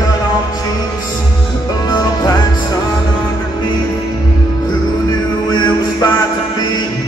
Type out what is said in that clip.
Cut off jeans, a little PacSun underneath. Who knew it was about to be?